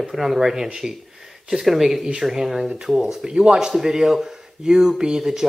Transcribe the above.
Put it on the right-hand sheet. It's just going to make it easier handling the tools. But you watch the video, you be the judge.